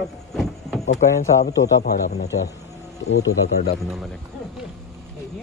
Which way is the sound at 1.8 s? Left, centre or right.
Left.